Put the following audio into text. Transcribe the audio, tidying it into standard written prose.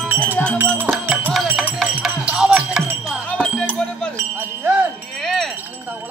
சாபத்தை கொடுப்பது. அது ஏன்? இந்த